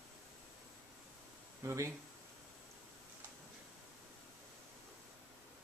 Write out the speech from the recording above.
Movie.